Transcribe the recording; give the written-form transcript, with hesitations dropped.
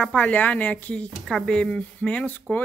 Atrapalhar, né, aqui caber menos coisa.